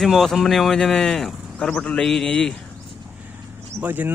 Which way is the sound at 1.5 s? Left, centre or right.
Centre.